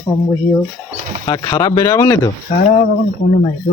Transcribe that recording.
কম বেশি হোক। আর খারাপ বেরাবে না তো? খারাপ এখন কোনো নাই।